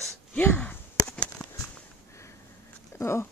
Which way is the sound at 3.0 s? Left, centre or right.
Left.